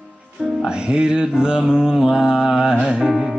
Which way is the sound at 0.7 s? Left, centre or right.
Right.